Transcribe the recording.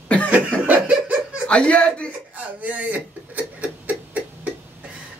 Ayeti. Ambĩa,